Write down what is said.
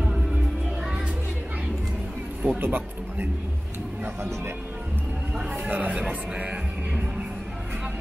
トートバッグとかね、こんな感じで並んでますね。